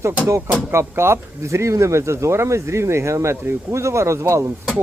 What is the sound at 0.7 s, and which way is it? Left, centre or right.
A man's voice, right.